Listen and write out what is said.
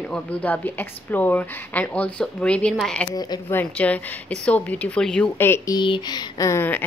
Abu Dhabi Explore, and also Arabian My Adventure is so beautiful. UAE.